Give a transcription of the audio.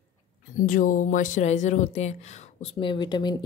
जो मॉइस्चराइज़र होते हैं उसमें विटामिन।